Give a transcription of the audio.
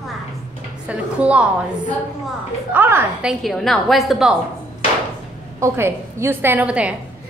Santa Claus. All right, thank you. Now, where's the bow? Okay, you stand over there.